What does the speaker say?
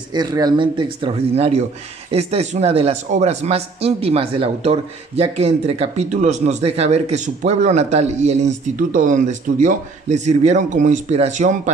Es realmente extraordinario. Esta es una de las obras más íntimas del autor, ya que entre capítulos nos deja ver que su pueblo natal y el instituto donde estudió le sirvieron como inspiración.